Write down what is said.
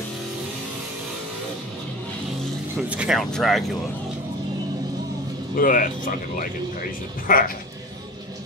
It's Count Dracula. Look at that fucking Lycan patient.